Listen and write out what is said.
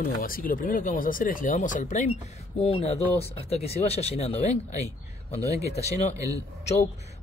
Nuevo. Así que lo primero que vamos a hacer es le damos al prime, 1, 2, hasta que se vaya llenando, ¿ven? Ahí, cuando ven que está lleno el choke.